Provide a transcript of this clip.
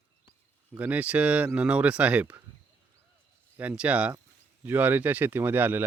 गणेश ननवरे साहेब यांच्या ज्वारीच्या शेतीमध्ये आलेला.